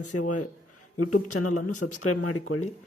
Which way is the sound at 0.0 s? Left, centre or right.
Left.